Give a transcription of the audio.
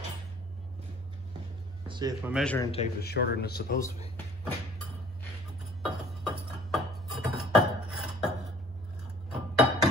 See if my measuring tape is shorter than it's supposed to be.